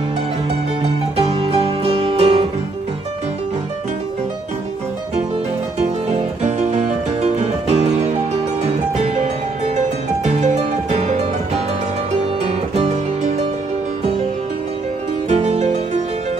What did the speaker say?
(no speech)